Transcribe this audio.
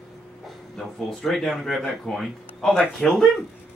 Don't fall straight down and grab that coin. Oh, that killed him?